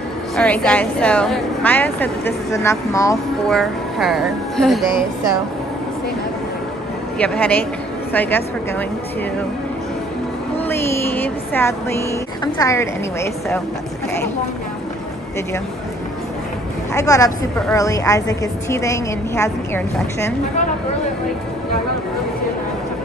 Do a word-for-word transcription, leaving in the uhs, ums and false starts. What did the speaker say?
All right, guys, so Maya said that this is enough mall for her for the day, so you have a headache? So I guess we're going to leave, sadly. I'm tired anyway, so that's okay. Did you? I got up super early. Isaac is teething and he has an ear infection. I got up early, like, yeah, I got up early too.